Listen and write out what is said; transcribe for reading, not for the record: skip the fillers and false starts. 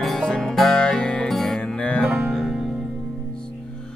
And dying in embers.